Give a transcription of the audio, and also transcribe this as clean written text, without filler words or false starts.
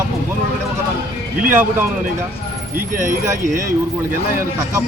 Phone ಒಳಗಡೆ ಹೋಗಲ್ಲ, ಇಲಿ ಆಗ್ಬಿಟ್ಟವನು ಈಗ. ಹೀಗಾಗಿ ಇವ್ರುಗಳಿಗೆಲ್ಲ ಏನು ತಕ್ಕ.